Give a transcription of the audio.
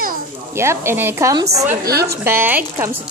Yep, and it comes in each bag comes.